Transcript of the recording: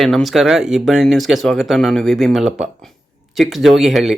ನಮಸ್ಕಾರ, ಇಬ್ಬನಿ ನ್ಯೂಸ್ಗೆ ಸ್ವಾಗತ. ನಾನು VB Mallappa, Chikkajogihalli.